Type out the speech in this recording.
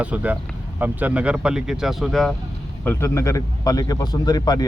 असू द्या, आमच्या नगरपालिकेच्या असू द्या, फलटण नगरपालिकेपासून जरी पाणी.